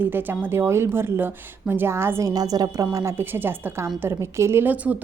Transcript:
त्याच्यामध्ये ऑइल भरलं. म्हणजे आज आहे ना जरा प्रमाणापेक्षा जास्त काम तर मी केलेलंच होतं.